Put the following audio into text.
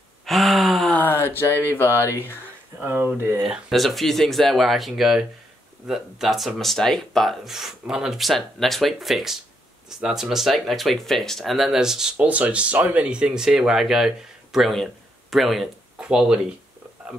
Ah, Jamie Vardy. Oh dear. There's a few things there where I can go, that's a mistake, but 100% next week, fixed. That's a mistake, next week, fixed. And then there's also so many things here where I go, brilliant, brilliant, quality.